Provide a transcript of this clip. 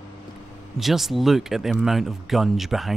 Just look at the amount of gunge behind